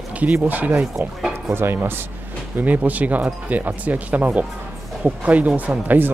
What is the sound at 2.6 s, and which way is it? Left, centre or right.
Speech, right.